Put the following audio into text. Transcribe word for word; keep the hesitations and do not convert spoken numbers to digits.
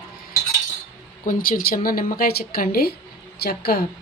కొంచెం చిన్న నిమ్మకాయ చెక్క అండి, చెక్క.